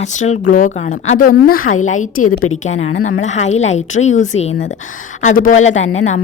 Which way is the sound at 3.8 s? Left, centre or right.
Left.